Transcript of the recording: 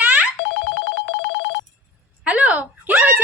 Hello, কি হয়েছে?